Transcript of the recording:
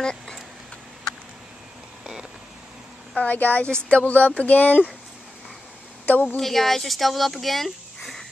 Alright guys, just doubled up again. Double bluegill. Okay guys, just doubled up again.